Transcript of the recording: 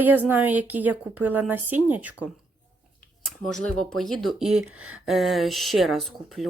Я знаю, які я купила насіннячко. Можливо, поїду і ще раз куплю.